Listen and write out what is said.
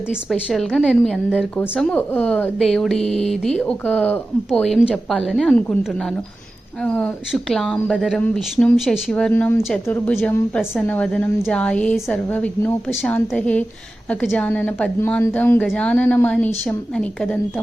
స్పెషల్గా నేను మీ అందరి కోసం దేవుడిది ఒక పోయం చెప్పాలని అనుకుంటున్నాను. శుక్లాంబదరం విష్ణుం శశివర్ణం చతుర్భుజం ప్రసన్నవదనం జాయే సర్వ విఘ్నోపశాంతహే అగజానన పద్మాంతం గజానన మహనీశం అనికదంతం.